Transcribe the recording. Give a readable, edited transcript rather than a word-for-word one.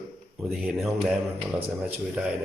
อุบัติเหตุในห้องน้ำนะเราสามารถช่วยได้นะ